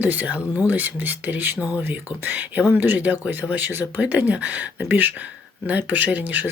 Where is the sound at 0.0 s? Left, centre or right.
Right.